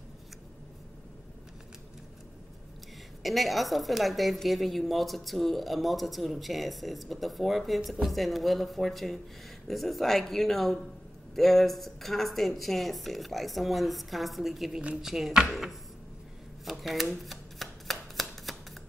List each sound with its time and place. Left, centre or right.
3.2 s a woman's voice: centre
16.8 s a woman's voice: centre
17.2 s shuffling cards: centre